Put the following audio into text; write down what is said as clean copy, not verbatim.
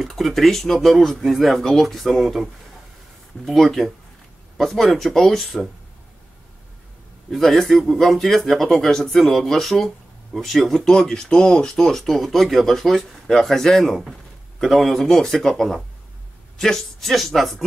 Какую-то трещину обнаружит, не знаю, в головке в самом этом блоке. Посмотрим, что получится. Не знаю, если вам интересно, я потом, конечно, цену оглашу. Вообще, в итоге, что в итоге обошлось хозяину, когда у него загнуло все клапана. Все 16.